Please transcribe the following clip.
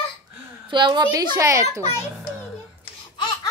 Tu é um objeto.